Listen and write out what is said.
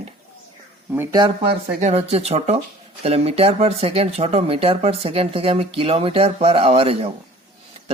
Metre per second হচ্ছে ছোট। তাহলে metre per second ছোট, metre per second থেকে আমি কিলোমিটার পার আওয়ারে যাব।